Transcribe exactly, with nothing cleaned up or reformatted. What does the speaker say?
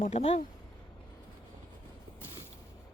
หมดแล้วมั้ง